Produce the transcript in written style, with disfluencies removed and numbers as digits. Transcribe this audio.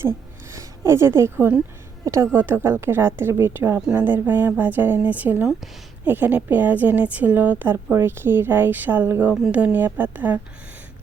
এই যে দেখুন, এটা গতকালকে রাতের ভিডিও। আপনাদের ভাইয়া বাজার এনেছিল, এখানে পেঁয়াজ এনেছিল, তারপরে খিরাই, শালগম, ধনিয়া পাতা।